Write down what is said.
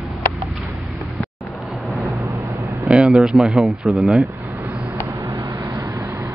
And there's my home for the night.